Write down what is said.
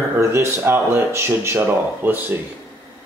Or this outlet should shut off. Let's see.